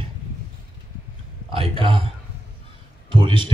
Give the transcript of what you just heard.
ऐका, पोलीस.